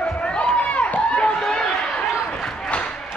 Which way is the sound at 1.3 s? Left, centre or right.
Centre.